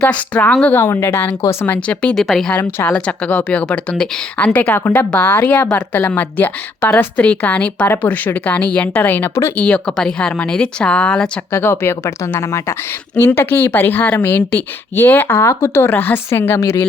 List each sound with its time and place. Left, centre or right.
0.0 s speech: centre
0.7 s a woman's voice: left
1.6 s speech: centre
2.1 s speech: centre
2.8 s a woman's voice: centre
9.6 s speech: centre
11.5 s a woman's voice: left